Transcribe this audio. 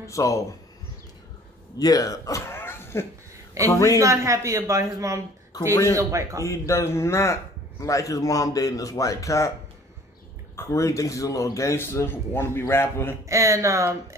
So, yeah. And he's not happy about his mom dating a white cop. He does not like his mom dating this white cop. Kareem thinks he's a little gangster, want to be rapper. And